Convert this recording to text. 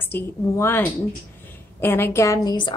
61. And again, these